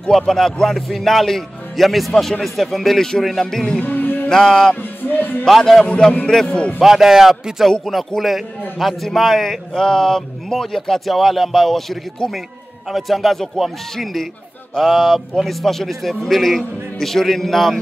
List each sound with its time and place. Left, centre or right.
0.3 s a man's voice: centre
3.8 s music: left
4.3 s music: centre
6.8 s a man's voice: centre